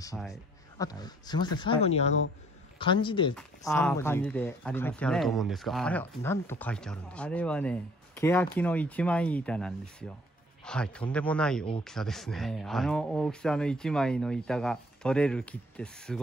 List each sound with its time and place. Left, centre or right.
0.3 s speech: centre